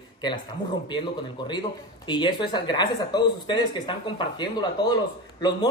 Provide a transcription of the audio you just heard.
Que la estamos rompiendo con el corrido. Y eso es gracias a todos ustedes que están compartiéndolo, a todos los.